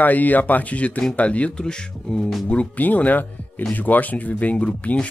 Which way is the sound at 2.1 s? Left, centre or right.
Centre.